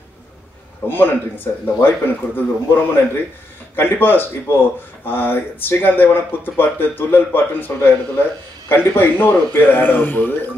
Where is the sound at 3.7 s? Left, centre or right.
Left.